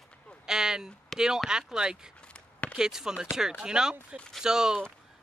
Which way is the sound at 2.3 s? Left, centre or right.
Centre.